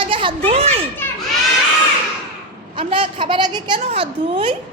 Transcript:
আগে হাত ধুই? আমরা খাবার আগে কেন হাত ধুই?